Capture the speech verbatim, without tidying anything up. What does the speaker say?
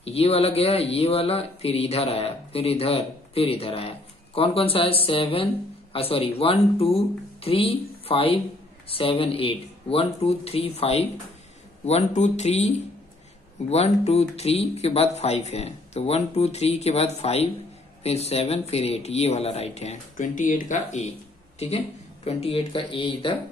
ये वाला गया, ये वाला, फिर इधर आया, फिर इधर, फिर इधर आया। कौन कौन सा है? Seven sorry one two three five seven eight, one two three five, one two three, one two three के बाद फाइव है, तो one two three के बाद फाइव, फिर सेवन, फिर एट, ये वाला राइट है। ट्वेंटी एट का ए, ठीक है, ट्वेंटी एट का ए इधर।